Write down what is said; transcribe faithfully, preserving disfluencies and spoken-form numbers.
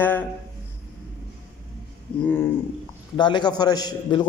है। डाले का फ़र्श बिल्कुल।